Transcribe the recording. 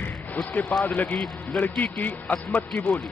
उसके बाद लगी लड़की की असमत की बोली।